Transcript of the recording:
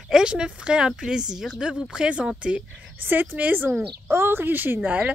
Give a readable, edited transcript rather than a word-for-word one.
Et je me ferai un plaisir de vous présenter cette maison originale.